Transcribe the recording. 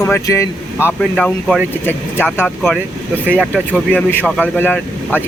সময় train up and down করে, যাতায়াত করে। তো সেই একটা ছবি আমি সকালবেলার আজ।